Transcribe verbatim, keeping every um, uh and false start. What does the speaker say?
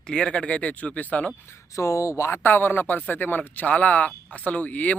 Clear కట్గా అయితే చూపిస్తాను. సో వాతావరణ పరిస్థితి అయితే మనకు చాలా అసలు ఏ.